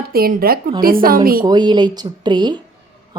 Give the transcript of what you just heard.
என்ற குட்டிசாமி. கோயிலை சுற்றி.